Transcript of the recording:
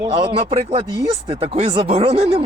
А от, наприклад, їсти такої заборони немає.